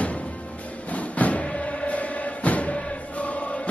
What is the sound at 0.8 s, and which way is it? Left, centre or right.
Music, left.